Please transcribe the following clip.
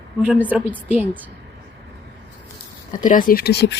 Możemy zrobić zdjęcie. A teraz jeszcze się